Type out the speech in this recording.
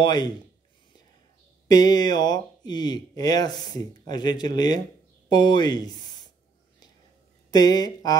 Oi. Pois, a gente lê pois. Tais.